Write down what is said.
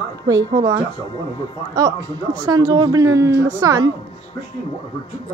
Wait, hold on. Oh, the sun's orbiting the sun.